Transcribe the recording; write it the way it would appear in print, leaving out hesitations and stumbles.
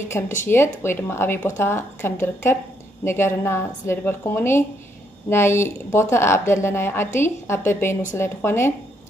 ከም ድሽየጥ ወይ ድማ ኣበይ ቦታ ከም ድርከብ ንገርና ስለ ዝበልኩሙኒ፣ ናይ ቦታ ኣብ ደለናዮ ዓዲ ኣብ በበይኑ ስለ ድኾነ።